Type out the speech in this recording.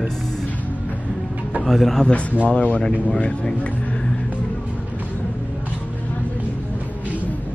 Oh, they don't have the smaller one anymore, I think.